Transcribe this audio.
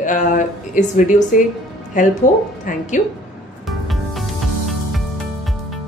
इस वीडियो से हेल्प हो। Thank you.